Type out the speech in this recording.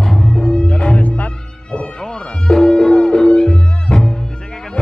Jalur restart. Ora. Dhisik.